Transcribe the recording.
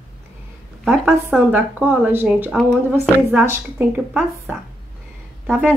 Vai passando a cola, gente, aonde vocês acham que tem que passar. Tá vendo?